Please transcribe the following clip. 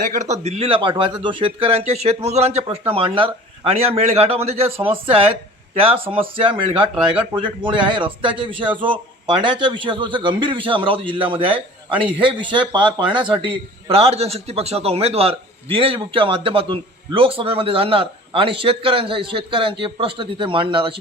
कार्यकर्ता दिल्लीला पाठवायचा, जो शेतकऱ्यांचे, शेतमजुरांचे प्रश्न मांडणार. आणि या मेळघाटामध्ये ज्या समस्या आहेत त्या समस्या मेळघाट रायगड प्रोजेक्टमुळे आहे. रस्त्याचे विषय असो, पाण्याचे विषय असो, असे गंभीर विषय अमरावती जिल्ह्यामध्ये आहे. आणि हे विषय पार पाडण्यासाठी प्रहार जनशक्ती पक्षाचा उमेदवार दिनेश बुबच्या माध्यमातून लोकसभेमध्ये जाणार आणि शेतकऱ्यांचे प्रश्न तिथे मांडणार अशी.